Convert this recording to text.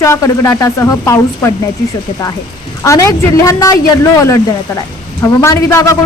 कडकडाटासह पाऊस पडण्याची शक्यता आहे. अनेक जिल्ह्यांना येलो अलर्ट देण्यात आलाय. हवामान विभागाकडून.